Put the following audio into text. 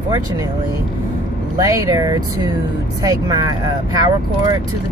Fortunately, later to take my power cord to the